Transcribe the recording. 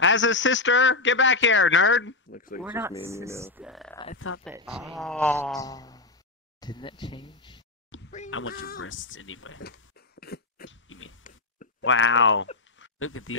As a sister, get back here, nerd. We're Looks like it's just not me and you now. sister. I thought that changed. Oh. Didn't that change? I want your breasts anyway. You mean? Wow. Look at these.